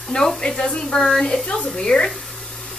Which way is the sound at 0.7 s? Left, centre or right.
Left.